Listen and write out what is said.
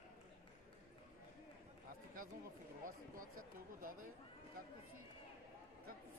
Аз ти казвам, в игрова ситуация той го даде както си.